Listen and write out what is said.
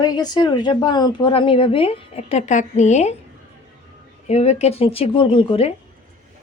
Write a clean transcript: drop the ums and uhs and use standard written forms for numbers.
হয়ে গেছে রুটিটা বানানোর পর আমি এভাবে একটা কাক নিয়ে এভাবে কেটে নিচ্ছি গোল গোল করে।